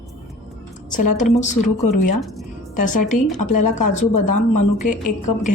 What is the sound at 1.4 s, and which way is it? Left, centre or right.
Speech, centre.